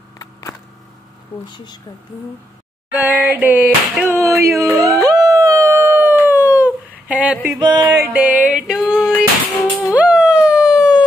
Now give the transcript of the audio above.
कोशिश करती हूँ। Birthday to you, happy birthday to you.